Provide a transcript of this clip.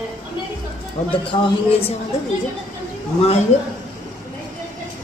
অর্ধেক খাওয়া হয়ে গেছে আমাদের, এই যে মা।